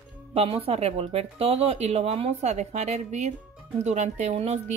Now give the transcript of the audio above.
Vamos a revolver todo y lo vamos a dejar hervir durante unos